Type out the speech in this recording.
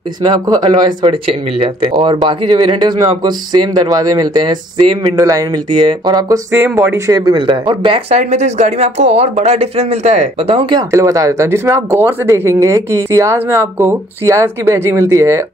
इसमें आपको अलॉयज थोड़े चेंज मिल जाते हैं। और बाकी जो वेरिएंट है उसमें आपको सेम दरवाजे मिलते हैं, same window line मिलती है और आपको same body shape भी मिलता है। और बैक साइड में तो इस गाड़ी में आपको और बड़ा डिफरेंस मिलता है, बताऊं क्या? चलो बता देता हूँ। जिसमें आप गौर से देखेंगे कि सियाज में आपको सियाज की बैजिंग मिलती है।